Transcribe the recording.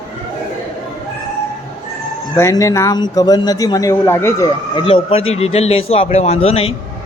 બહેનને નામ ખબર નથી મને એવું લાગે છે, એટલે ઉપરથી ડિટેલ લેશું આપણે, વાંધો નહીં.